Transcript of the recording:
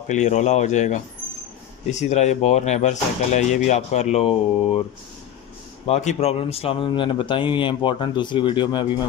आपके लिए रोला हो जाएगा। इसी तरह ये bore neighbour cycle है, ये भी आप कर लो। और बाकी प्रॉब्लम्स मैंने बताई हुई हैं इंपॉर्टेंट, दूसरी वीडियो में अभी मैं।